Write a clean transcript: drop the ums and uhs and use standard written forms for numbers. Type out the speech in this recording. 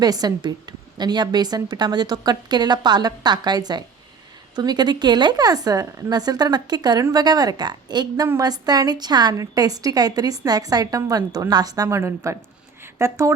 बेसन पीठ आणि या बेसन पिठामध्ये तो कट केलेला पालक टाकायचा आहे. तुम्ही कधी केलं आहे का असं? नसेल तर नक्की करून बघा बरं का. एकदम मस्त आणि छान टेस्टी काहीतरी स्नॅक्स आयटम बनतो नाश्ता म्हणून पण. त्यात थोडं.